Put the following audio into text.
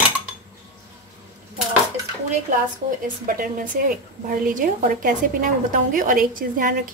और इस पूरे ग्लास को इस बटर मिल्क से भर लीजिए। और कैसे पीना है वो बताऊंगी। और एक चीज़ ध्यान रखिए।